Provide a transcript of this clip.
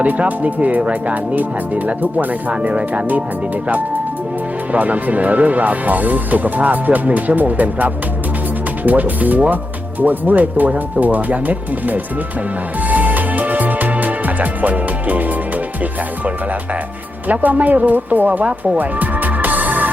สวัสดีครับ นี่คือรายการนี่แผ่นดินและทุกวันอังคารในรายการนี่แผ่นดินนะครับ เรานำเสนอเรื่องราวของสุขภาพเกือบ1ชั่วโมงเต็มครับ ปวดหัวปวดเมื่อยตัวทั้งตัว ยาเม็ดคุมกำเนิดชนิดใหม่ มาจากคนกี่หมื่นกี่แสนคนก็แล้วแต่ แล้วก็ไม่รู้ตัวว่าป่วย